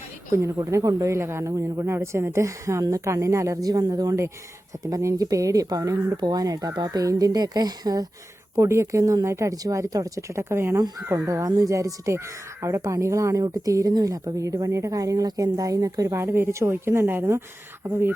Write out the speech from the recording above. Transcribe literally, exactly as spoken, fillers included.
കുഞ്ഞിനെക്കൂട്ടിനെ കൊണ്ടുപോയില്ല. കാരണം കുഞ്ഞിനെക്കൂട്ടിനെ അവിടെ ചെന്നിട്ട് അന്ന് കണ്ണിന് അലർജി വന്നതുകൊണ്ടേ സത്യം പറഞ്ഞാൽ എനിക്ക് പേടി അപ്പോൾ അവനെ കൊണ്ട് പോകാനായിട്ട്. അപ്പോൾ ആ പെയിൻറ്റിന്റെയൊക്കെ പൊടിയൊക്കെ ഒന്ന് നന്നായിട്ട് അടിച്ചു വാരി തുടച്ചിട്ടിട്ടൊക്കെ വേണം കൊണ്ടുപോകാമെന്ന് വിചാരിച്ചിട്ടേ. അവിടെ പണികളാണെങ്കിൽ ഒട്ട് തീരുന്നുമില്ല. അപ്പോൾ വീട് പണിയുടെ കാര്യങ്ങളൊക്കെ എന്തായി എന്നൊക്കെ ഒരുപാട് പേര് ചോദിക്കുന്നുണ്ടായിരുന്നു. അപ്പോൾ വീട്ടിൽ.